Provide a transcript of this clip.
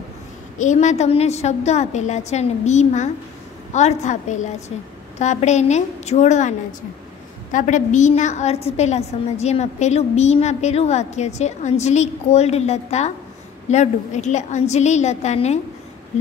એમાં તમને શબ્દો આપેલા છે અને બીમાં અર્થ આપેલા છે, તો આપણે એને જોડવાના છે. તો આપણે બીના અર્થ પહેલાં સમજીએ. એમાં પેલું બીમાં પેલું વાક્ય છે, "Anjali called Lata laddu", એટલે અંજલિ લતાને.